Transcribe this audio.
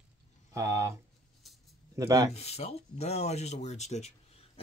In the back. Felt? No, it's just a weird stitch.